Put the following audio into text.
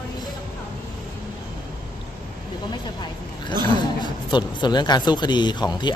เดี๋ยวก็ไม่เซอร์ไพรส์ไง ส่วนเรื่องการสู้คดีของที่